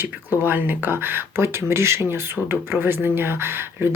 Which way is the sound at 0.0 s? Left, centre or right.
Right.